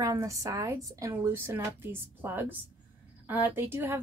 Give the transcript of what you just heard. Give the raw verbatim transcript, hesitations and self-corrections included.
Around the sides and loosen up these plugs. Uh, they do have